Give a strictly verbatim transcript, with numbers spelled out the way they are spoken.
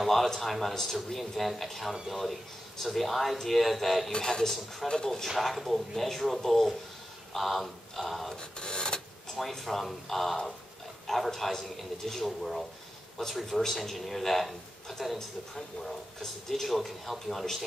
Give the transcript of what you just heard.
A lot of time on is to reinvent accountability. So the idea that you have this incredible, trackable, measurable um, uh, point from uh, advertising in the digital world, let's reverse engineer that and put that into the print world, because the digital can help you understand.